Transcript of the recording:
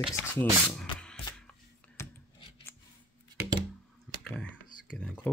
16. Okay, let's get in close.